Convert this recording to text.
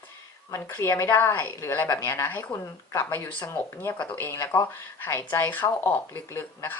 มันเคลียร์ไม่ได้หรืออะไรแบบนี้นะ ให้คุณกลับมาอยู่สงบเงียบกับตัวเอง แล้วก็หายใจเข้าออกลึกๆนะคะ